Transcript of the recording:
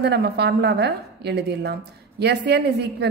வந்து நம்ம ஃபார்முலாவை எழுதிடலாம். Sn is equal.